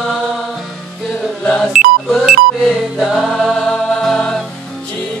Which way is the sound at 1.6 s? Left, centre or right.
Centre.